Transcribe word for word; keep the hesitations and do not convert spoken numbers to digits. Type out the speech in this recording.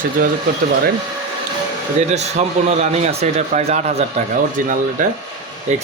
যোগাযোগ করতে পারেন। এটা সম্পূর্ণ রানিং আছে, এটার প্রাইস আট হাজার টাকা, অরিজিনাল এটা।